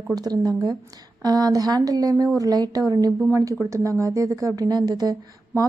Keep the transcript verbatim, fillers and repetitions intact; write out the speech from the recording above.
கொடுத்துருந்தாங்க. அந்த ஹேண்டில்லையுமே ஒரு லைட்டாக ஒரு நிப்பு மாணிக்கு கொடுத்துருந்தாங்க. அது எதுக்கு அப்படின்னா இந்த இது மாப்.